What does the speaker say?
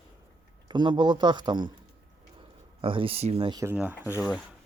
То на болотах там агресивна херня живе.